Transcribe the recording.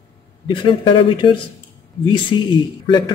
Different parameters: VCE, collector.